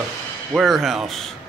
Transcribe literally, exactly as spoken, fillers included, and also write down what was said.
Warehouse.